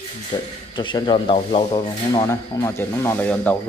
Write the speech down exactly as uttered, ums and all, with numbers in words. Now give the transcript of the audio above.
Cho sẽ cho đầu lâu rồi không nó nè, không nó chỉ nó nó là đầu.